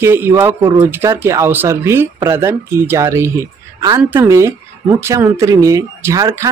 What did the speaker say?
के युवाओं को रोजगार के अवसर भी प्रदान की जा रही है। अंत में मुख्यमंत्री ने झारखंड।